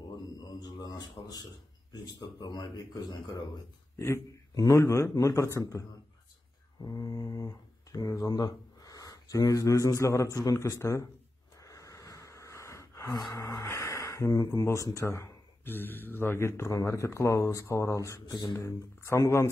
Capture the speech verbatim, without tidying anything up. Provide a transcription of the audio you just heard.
Он он жылдан ашып калды. Биринчи топто майып, эки көзүнөн көрө албайт. Нольбу, э? Ноль процентпи? Жеңебиз, анда жеңебизди өзүңүз эле карап жүргөн экенсиз да, э? Эми мүмкүн болушунча биз дагы келип турганга аракет кылабыз, кабар алышып дегендей. Самое главное.